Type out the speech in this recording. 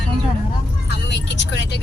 అమ్మ ఎక్కించుకొని అయితే.